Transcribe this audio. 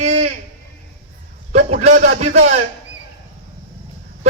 तो कुठल्या जातीचा आहे?